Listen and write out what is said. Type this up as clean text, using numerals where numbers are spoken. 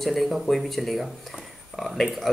चलेगा, कोई भी चलेगा। लाइक।